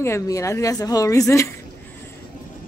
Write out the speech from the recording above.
At me, and I think that's the whole reason.